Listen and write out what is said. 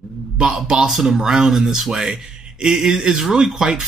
bossing them around in this way is really quite